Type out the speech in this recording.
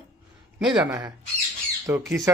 नहीं जाना है। तो किशन।